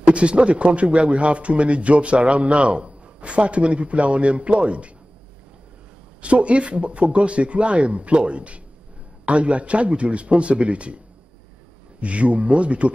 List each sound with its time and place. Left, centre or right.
0.0 s a man's voice: right
6.2 s a man's voice: right
12.0 s a man's voice: right